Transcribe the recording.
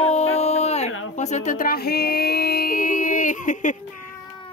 Peserta terakhir.